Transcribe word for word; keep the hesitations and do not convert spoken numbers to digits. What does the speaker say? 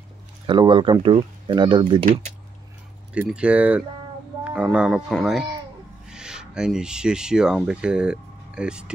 Hello, welcome to another video. Tini khe ang no phunuknai aini C S C o ang bekhe S T.